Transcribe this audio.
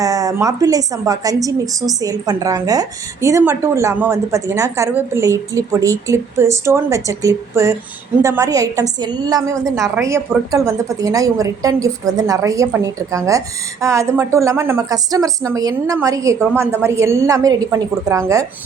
மாப்பிள்ளை சம்பா கஞ்சி மிக்ஸும் சேல் பண்ணுறாங்க. இது மட்டும் இல்லாமல் வந்து பார்த்திங்கன்னா கருவேப்பிள்ளை இட்லி பொடி, கிளிப்பு, ஸ்டோன் வச்ச கிளிப்பு, இந்த மாதிரி ஐட்டம்ஸ் எல்லாமே வந்து நிறைய பொருட்கள் வந்து பார்த்திங்கன்னா இவங்க ரிட்டன் கிஃப்ட் வந்து நிறைய பண்ணிகிட்ருக்காங்க. அது மட்டும் இல்லாமல் நம்ம கஸ்டமர்ஸ் நம்ம என்ன மாதிரி கேட்குறோமோ அந்த மாதிரி எல்லாமே ரெடி பண்ணி கொடுக்குறாங்க.